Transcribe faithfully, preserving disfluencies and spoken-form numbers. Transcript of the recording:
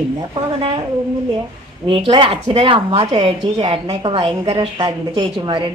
പിന്നെ ഇപ്പോൾ അങ്ങനെ ഒന്നുമില്ല. വീട്ടിലെ അച്ഛനെ, അമ്മ, ചേച്ചി, ചേട്ടനെയൊക്കെ ഭയങ്കര ഇഷ്ടമാണ്. എന്റെ ചേച്ചിമാരെ.